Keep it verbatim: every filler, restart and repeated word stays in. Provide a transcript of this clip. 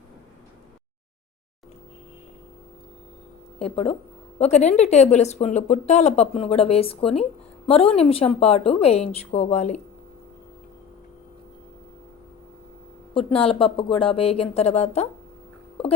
ఇప్పుడు ఒక రెండు టేబుల్ స్పూన్లు పుట్నాల పప్పును కూడా వేసుకొని మరో నిమిషం పాటు వేయించుకోవాలి. పుట్నాల పప్పు కూడా వేగిన తర్వాత ఒక